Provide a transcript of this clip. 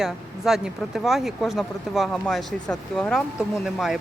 Задні противаги, кожна противага має 60 кг, тому немає.